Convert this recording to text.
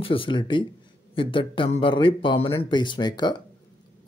Facility with the temporary permanent pacemaker.